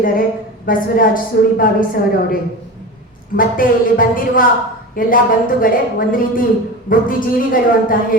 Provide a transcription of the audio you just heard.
Basavaraj ಸೂಳಿಬಾವಿ sir ಅವರೇ, ಮತ್ತೆ ಇಲ್ಲಿ ಬಂದಿರುವ ಎಲ್ಲ ಬಂಧುಗಳೇ, ಒಂದ್ ರೀತಿ ಬುದ್ಧಿಜೀವಿಗಳು ಅಂತ.